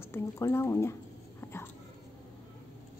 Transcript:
Tengo con la uña. Allá.